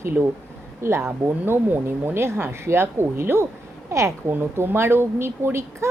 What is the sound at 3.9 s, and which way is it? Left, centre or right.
Speech, right.